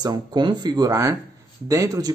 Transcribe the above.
Configurar. Dentro de